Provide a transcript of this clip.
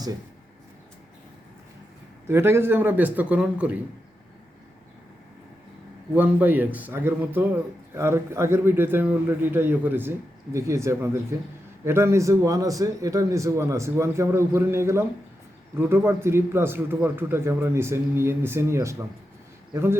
আছে। তো এটাকে যদি আমরা ব্যস্তকরণ করি, one by x, আগের মতো, আর আগের ভিডিওতে আমি অলরেডি এটা ইয়ে করেছি, দেখিয়েছি আপনাদেরকে। এটার নিচে ওয়ান আছে, এটার নিচে ওয়ান আছে। ওয়ানকে আমরা উপরে নিয়ে গেলাম, root over three plus root over টুটাকে আমরা নিচে নিয়ে আসলাম। এখন।